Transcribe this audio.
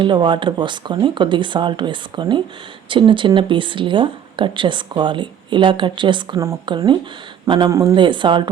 Water పోసుకొని కొద్దిగా salt వేసుకొని చిన్న చిన్న పీసులుగా కట్ చేసుకోవాలి. ఇలా కట్ చేసుకున్న ముక్కల్ని మనం ముందే సాల్ట్.